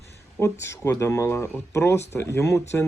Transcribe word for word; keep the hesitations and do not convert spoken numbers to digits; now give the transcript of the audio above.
От шкода мала, от просто йому це.